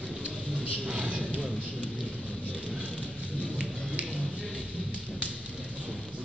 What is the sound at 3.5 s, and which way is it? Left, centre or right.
Music, right.